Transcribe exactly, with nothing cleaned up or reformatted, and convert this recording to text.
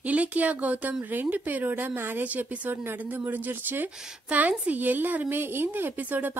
இலக்கியா கௌதம் ரெண்டு பேரோட marriage episode நடந்து முடிஞ்சிருச்சு. ஃபேன்ஸ் எல்லாருமே இந்த எபிசோட.